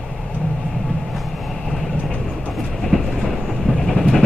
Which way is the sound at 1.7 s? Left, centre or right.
Centre.